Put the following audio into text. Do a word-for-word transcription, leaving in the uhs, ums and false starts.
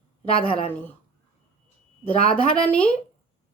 Radharani. Radharani.